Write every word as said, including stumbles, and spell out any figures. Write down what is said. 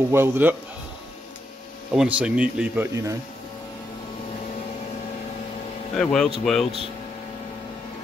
Welded up. I want to say neatly, but you know. They're welds are welds.